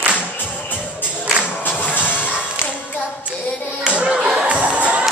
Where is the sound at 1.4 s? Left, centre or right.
Left.